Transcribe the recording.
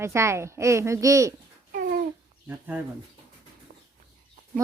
ไม่ใช่ เอ้ย มิวกี้ ยัดใช่บ่